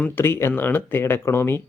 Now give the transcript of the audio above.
M3 എന്നാണ് third economy.